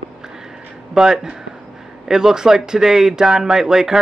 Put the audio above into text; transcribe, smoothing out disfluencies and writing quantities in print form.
But it looks like today Don might lay